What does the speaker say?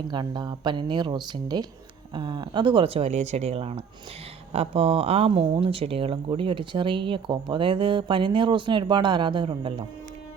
കണ്ട പനിനീർ റോസിന്റെ അത് കുറച്ച് വലിയ ചെടികളാണ്. അപ്പോൾ ആ മൂന്ന് ചെടികളും കൂടി ഒരു ചെറിയ കോമ്പോ, അതായത് പനിനീർ റോസിന് ഒരുപാട് ആരാധകരുണ്ടല്ലോ.